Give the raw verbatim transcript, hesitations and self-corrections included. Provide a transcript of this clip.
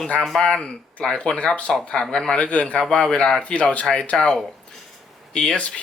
ทางบ้านหลายคนครับสอบถามกันมาเหลือเกินครับว่าเวลาที่เราใช้เจ้า E S P.